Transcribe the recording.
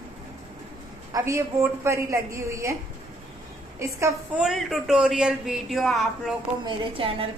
अब ये बोर्ड पर ही लगी हुई है। इसका full tutorial video आप लोगों को मेरे चैनल।